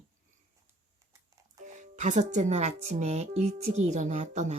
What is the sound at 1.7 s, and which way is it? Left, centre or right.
Speech, right.